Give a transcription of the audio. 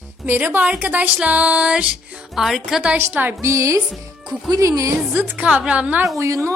Merhaba arkadaşlar. Arkadaşlar, biz Kukuli'nin zıt kavramlar oyununu